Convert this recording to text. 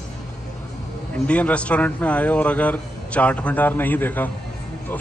Indian restaurant में आए और अगर चाट भंडार नहीं देखा तो।